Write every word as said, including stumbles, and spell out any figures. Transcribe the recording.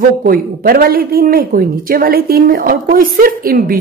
वो कोई ऊपर वाले तीन में, कोई नीचे वाले तीन में और कोई सिर्फ इन बीच।